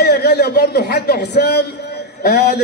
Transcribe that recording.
غالية برضه الحاج حسام.